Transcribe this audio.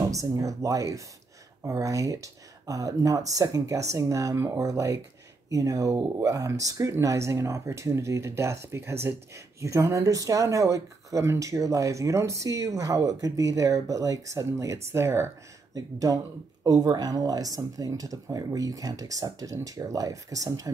In your life, all right? Not second guessing them or like, you know, scrutinizing an opportunity to death because you don't understand how it could come into your life. You don't see how it could be there, but like suddenly it's there. Like, don't overanalyze something to the point where you can't accept it into your life, because sometimes